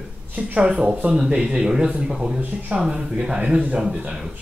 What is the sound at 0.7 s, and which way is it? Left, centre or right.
Speech, centre.